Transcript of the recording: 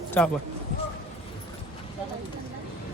ચાલો.